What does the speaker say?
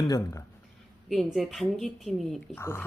년간. 이게 이제 단기 팀이 있고.